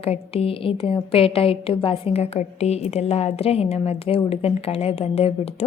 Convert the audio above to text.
ಕಟ್ಟಿ, ಇದು ಪೇಟ ಇಟ್ಟು ಬಾಸಿಂಗ ಕಟ್ಟಿ ಇದೆಲ್ಲ ಆದರೆ ಇನ್ನು ಮದುವೆ ಹುಡುಗನ ಕಳೆ ಬಂದೇ ಬಿಡ್ತು.